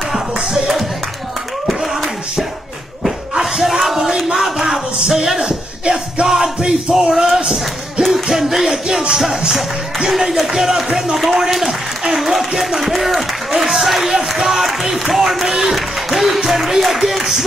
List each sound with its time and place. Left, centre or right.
1.7 s a sound: centre
4.3 s music: centre
5.1 s a sound: centre
5.4 s music: right
6.2 s music: centre
8.1 s music: centre
9.5 s speech: centre
11.3 s applause: centre
16.4 s a sound: centre